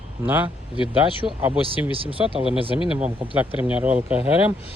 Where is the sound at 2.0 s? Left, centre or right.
Centre.